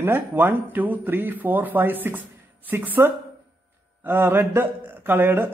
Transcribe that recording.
പിന്നെ 1 2 3 4 5 6 6 red coloured.